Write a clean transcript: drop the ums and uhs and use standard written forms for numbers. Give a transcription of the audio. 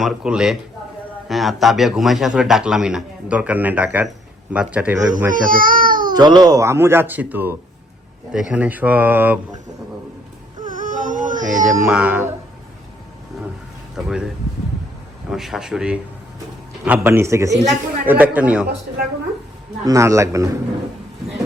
আমার কোলে। হ্যাঁ, আর তাবিয়া ঘুমাইছে, আসলে ডাকলামই না, দরকার নেই ডাকার, বাচ্চাটা এভাবে ঘুমাইছে আছে। চলো আমু যাচ্ছি তো। তো এখানে সব এই যে মা, তারপরে যে আমার শাশুড়ি, আব্বা নিচে গেছে। এই ব্যাগটা নিও। না, লাগবে না।